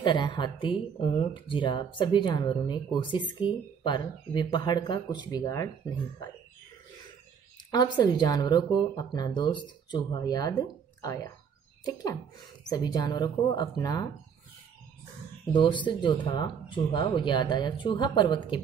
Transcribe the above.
तरह हाथी, ऊंट, जिराफ सभी जानवरों ने कोशिश की, पर वे पहाड़ का कुछ बिगाड़ नहीं पाए। अब सभी जानवरों को अपना दोस्त चूहा याद आया। ठीक है, सभी जानवरों को अपना दोस्त जो था चूहा वो याद आया। चूहा पर्वत के